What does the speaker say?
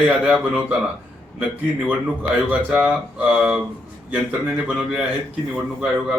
याद्या बनवताना नक्की निवडणूक आयोगाच्या यंत्रणेने बनवलेल्या आहेत की निवडणूक आयोगाला?